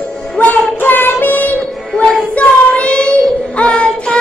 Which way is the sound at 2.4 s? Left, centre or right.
Left.